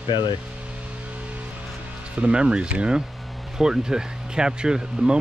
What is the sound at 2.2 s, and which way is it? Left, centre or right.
Speech, right.